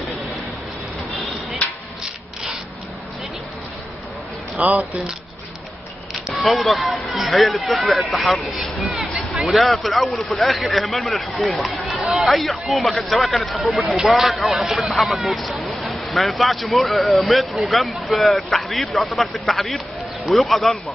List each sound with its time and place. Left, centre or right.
4.6 s speech: right
6.4 s speech: centre
8.8 s a sound: centre
9.5 s speech: centre